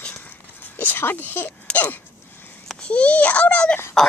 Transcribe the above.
It's hard to hit. Yeah. Oh no! Oh.